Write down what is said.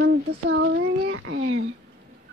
Soalnya.